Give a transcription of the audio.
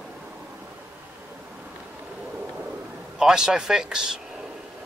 Isofix.